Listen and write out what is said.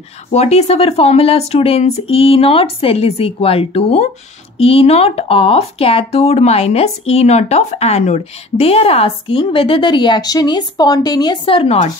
What is our formula, students? E naught cell is equal to E naught of cathode minus E naught of anode. They are asking whether the reaction is spontaneous or not.